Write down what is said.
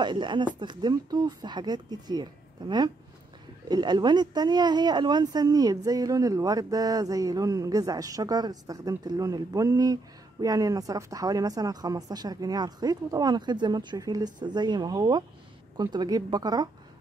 اللي أنا استخدمته في حاجات كتير. تمام. الألوان التانية هي ألوان سنيد، زي لون الوردة، زي لون جذع الشجر، استخدمت اللون البني. ويعني أنا صرفت حوالي مثلا 15 جنيه على الخيط، وطبعا الخيط زي ما أنتم شايفين لسه زي ما هو. كنت بجيب بكرة.